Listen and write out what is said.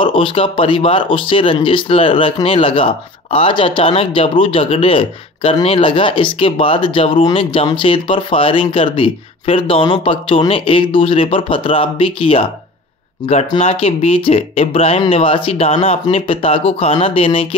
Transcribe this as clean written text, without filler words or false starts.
और उसका परिवार उससे रंजिश रखने लगा। आज अचानक जबरू झगड़े करने लगा। इसके बाद जबरू ने जमशेद पर फायरिंग कर दी। फिर दोनों पक्षों ने एक दूसरे पर पथराव भी किया। घटना के बीच इब्राहिम निवासी डाना अपने पिता को खाना देने के।